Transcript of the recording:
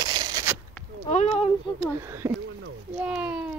Oh no, I'm take one. Yay.